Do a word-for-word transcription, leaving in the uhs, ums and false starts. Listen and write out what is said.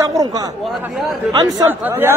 Qurunka ah AMISOM.